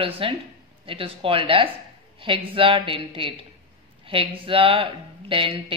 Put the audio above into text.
Present, it is called as hexadentate. Hexadentate.